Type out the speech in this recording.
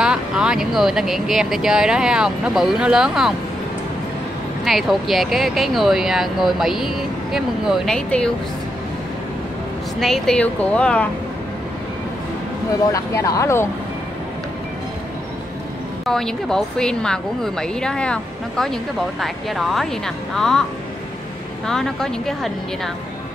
Đó, những người ta nghiện game ta chơi đó, thấy không? Nó bự, nó lớn không? Này thuộc về cái người Mỹ, cái người native của người bộ lạc da đỏ luôn. Coi những cái bộ phim mà của người Mỹ đó, thấy không? Nó có những cái bộ tạc da đỏ gì nè, đó. Nó có những cái hình gì nè.